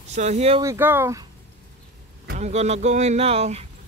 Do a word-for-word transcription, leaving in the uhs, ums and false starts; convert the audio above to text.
So here we go. I'm gonna go in now.